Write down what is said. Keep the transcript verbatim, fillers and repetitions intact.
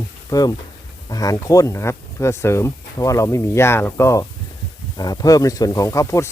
เพิ่ม อาหารข้นนะครับ เพื่อเสริมเพราะว่าเราไม่มีหญ้าแล้วก็ อ่าเพิ่มในส่วนของข้าวโพด